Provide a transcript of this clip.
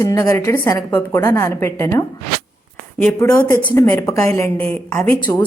చిన్న గరిటెడు శనగపప్పు కూడా నానబెట్టాను. ఎప్పుడో తెచ్చిన మిరపకాయలండి, అవి.